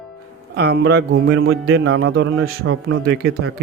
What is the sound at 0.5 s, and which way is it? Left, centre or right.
Speech, right.